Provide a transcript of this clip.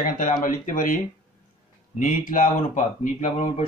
এখান থেকে আমরা লিখতে পারি নিট লাভ অনুপাত, নিট লাভ অনুপাত।